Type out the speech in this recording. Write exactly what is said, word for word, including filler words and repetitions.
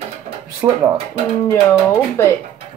Slipknot. No, but...